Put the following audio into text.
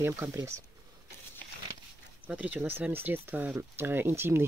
Крем-компресс. Смотрите, у нас с вами средства интимной.